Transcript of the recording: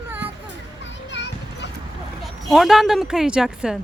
Oradan da mı kayacaksın?